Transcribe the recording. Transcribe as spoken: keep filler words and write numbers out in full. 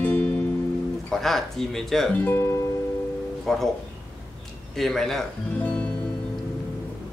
คอร์ดห้า G major คอร์ดหก A minor.